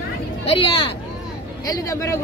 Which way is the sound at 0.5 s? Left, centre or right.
Centre.